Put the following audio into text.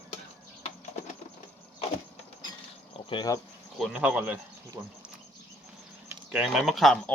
โอเคครับ คนให้เข้ากันเลยทุกคน แกงใบมะขาม